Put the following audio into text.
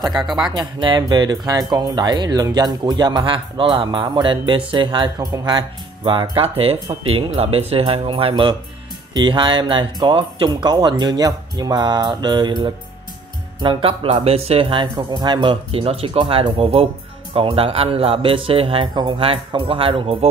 Tất cả các bác nha, nay em về được hai con đẩy lừng danh của Yamaha, đó là mã model BC2002 và cá thể phát triển là BC202M. Thì hai em này có chung cấu hình như nhau, nhưng mà đời nâng cấp là BC2002M thì nó chỉ có hai đồng hồ vu, còn đàn anh là BC2002 không có hai đồng hồ vu.